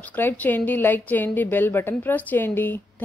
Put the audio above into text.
Subscribe చేయండి, like చేయండి, bell button press చేయండి.